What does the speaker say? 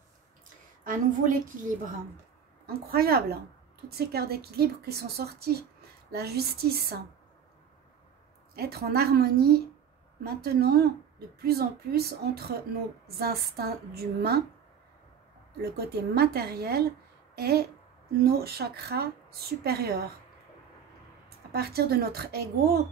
À nouveau l'équilibre. Incroyable, toutes ces cartes d'équilibre qui sont sorties. La justice. Être en harmonie maintenant de plus en plus entre nos instincts d'humain, le côté matériel et nos chakras supérieurs. À partir de notre ego,